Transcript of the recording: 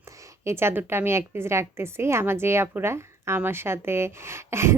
এই চাদরটা আমি এক পিস রাখতেছি। আমার যে আপুরা আমার সাথে।